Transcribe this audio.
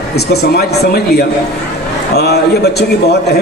इसको समाज समझ लिया। ये बच्चों की बहुत अहम।